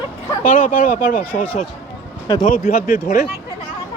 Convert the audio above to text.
পারবা পারবা পারবা, সহজ সহজ। হ্যাঁ ধরো, দুই হাত দিয়ে ধরে।